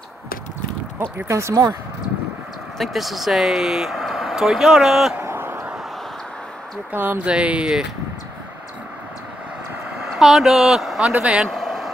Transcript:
Oh, here comes some more. I think this is a Toyota. Here comes a Honda van.